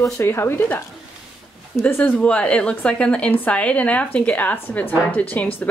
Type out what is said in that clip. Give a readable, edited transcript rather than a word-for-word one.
We'll show you how we do that. This is what it looks like on the inside, and I often get asked if it's hard to change the